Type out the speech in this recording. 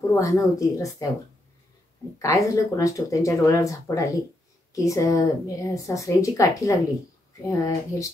वाहनं होती रस्त्यावर. आणि काय झालं कोणास ठाऊक, त्यांच्या डोळ्यावर झापड आली की सासऱ्यांची काठी लागली. हे.